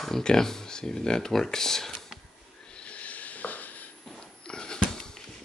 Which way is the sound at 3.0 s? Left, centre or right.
Left.